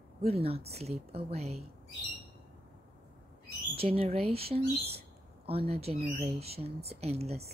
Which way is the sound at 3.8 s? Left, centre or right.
Right.